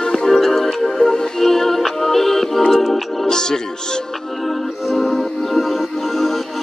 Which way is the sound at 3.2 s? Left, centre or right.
Centre.